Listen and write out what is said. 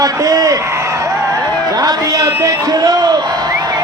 Party జాతీయ అధ్యక్షులు.